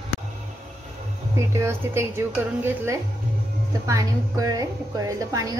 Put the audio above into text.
पीठ व्यवस्थित एकजीव करून घेतलंय. तर पाणी उकळलंय, उकळलेलं पाणी.